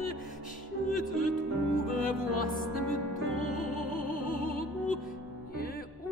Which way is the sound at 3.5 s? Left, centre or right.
Centre.